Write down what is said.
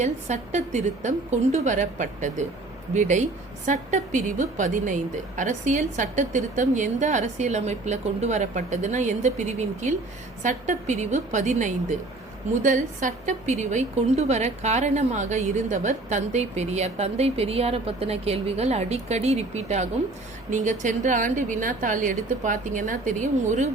சட்ட திருத்தம் கொண்டு வரப்பட்டது? விடை சட்டப்பிரிவு 15. அரசியல் சட்ட திருத்தம் எந்த அரசியலமைப்பில் கொண்டு வரப்பட்டதுன்னா எந்த பிரிவின் கீழ்? சட்டப்பிரிவு 15. முதல் சட்டப்பிரிவை கொண்டு வர காரணமாக இருந்தவர் தந்தை பெரியார். தந்தை பெரியாரை பற்றின கேள்விகள் அடிக்கடி ரிப்பீட் ஆகும். நீங்கள் சென்ற ஆண்டு வினாத்தாள் எடுத்து பார்த்தீங்கன்னா தெரியும். ஒரு